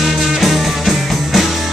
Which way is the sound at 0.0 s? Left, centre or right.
Centre.